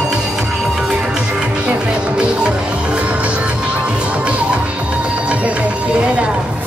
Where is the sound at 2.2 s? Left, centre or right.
Centre.